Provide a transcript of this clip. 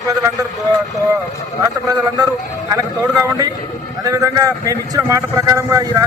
రాష్ట్ర ప్రజలందరూ ఆయనకు తోడుగా ఉండి, అదేవిధంగా మేము ఇచ్చిన మాట ప్రకారంగా ఈ రాష్ట్ర.